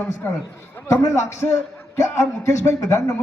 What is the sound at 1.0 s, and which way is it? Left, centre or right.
Speech, left.